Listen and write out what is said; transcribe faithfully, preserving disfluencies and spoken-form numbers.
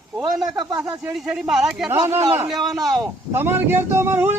ઓ ના કે પાછા છેડી છેડી મારા ઘેર પાછું ના, ના, ના. દારૂ લેવાના આવો. તમાર ઘેર તો અમારે શું.